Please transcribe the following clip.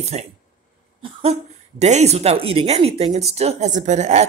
Anything. Days without eating anything and still has a better